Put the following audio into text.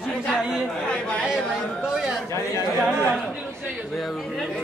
आइए। भाई भाई रुको यार।